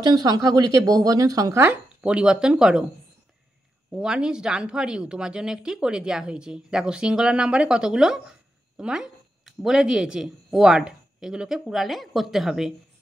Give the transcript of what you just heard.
সংখ্যাগুলিকে বহুবচন সংখ্যায় পরিবর্তন করো। One is done for you, তোমার জন্য একটি করে দেওয়া হয়েছে। দেখো, সিঙ্গুলার নাম্বারে কতগুলো তোমায় বলে দিয়েছে ওয়ার্ড, এগুলোকে প্লুরালে করতে হবে।